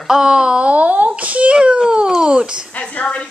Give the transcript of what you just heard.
Oh, cute. Has he already